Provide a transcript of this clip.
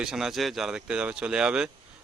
আছে, যারা দেখতে যাবে চলে যাবে।